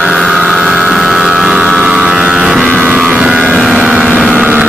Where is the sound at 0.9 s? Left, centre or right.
Centre.